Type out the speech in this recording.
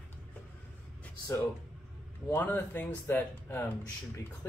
So one of the things that should be clear.